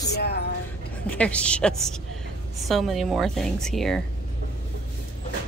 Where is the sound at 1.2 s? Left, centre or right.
Centre.